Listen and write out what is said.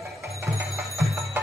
(no speech)